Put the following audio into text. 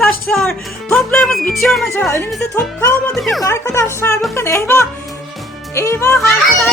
Arkadaşlar toplarımız bitiyor mu acaba? Önümüzde top kalmadı pek arkadaşlar. Bakın eyvah. Eyvah arkadaşlar.